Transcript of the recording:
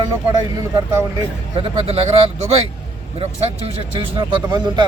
కూడా ఇల్లులు కడతా ఉండి పెద్ద పెద్ద నగరాలు, దుబాయ్ మీరు ఒకసారి చూసిన కొంతమంది ఉంటారు.